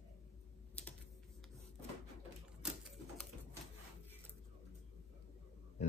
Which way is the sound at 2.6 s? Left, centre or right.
Centre.